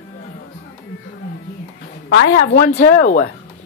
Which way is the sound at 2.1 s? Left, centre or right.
Left.